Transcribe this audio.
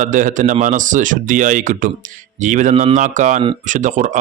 അദ്ദേഹത്തിന്റെ മനസ്സ് ശുദ്ധിയായി കിട്ടും. ജീവിതം നന്നാക്കാൻ വിശുദ്ധ ഖുർആൻ.